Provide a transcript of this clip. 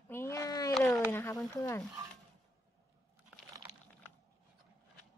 ง่ายๆเลยนะคะเพื่อนๆ